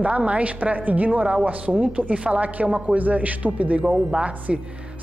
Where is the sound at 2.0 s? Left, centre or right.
Right.